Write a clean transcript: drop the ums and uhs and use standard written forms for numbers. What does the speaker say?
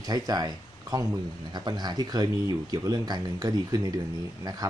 ใช้จ่ายคล่องมือนะครับ ปัญหาที่เคยมีอยู่เกี่ยวกับเรื่องการเงินก็ดีขึ้นในเดือนนี้นะครับ